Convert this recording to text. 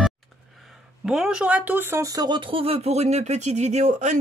Bonjour à tous, on se retrouve pour une petite vidéo.